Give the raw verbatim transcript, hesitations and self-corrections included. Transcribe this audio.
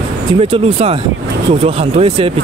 因为这路上有着很多一些比。